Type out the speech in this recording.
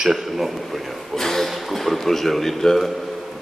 Všechno úplně v pořádku, protože lidé.